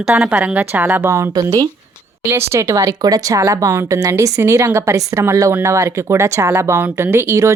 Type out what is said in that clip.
సంతాన పరంగా చాలా బాగుంటుంది. రియల్ ఎస్టేట్ వారికి కూడా చాలా బాగుంటుందండి. సినీ రంగ పరిశ్రమల్లో ఉన్న వారికి కూడా చాలా బాగుంటుంది. ఈరోజు.